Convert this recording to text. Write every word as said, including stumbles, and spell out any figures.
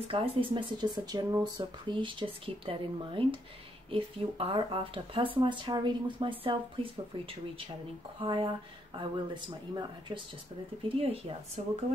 Guys, these messages are general, so please just keep that in mind. If you are after personalized tarot reading with myself, please feel free to reach out and inquire. I will list my email address just below the video here. So we'll go